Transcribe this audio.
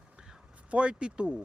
42.